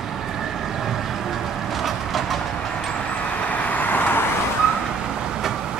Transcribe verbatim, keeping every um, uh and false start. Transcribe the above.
(no speech)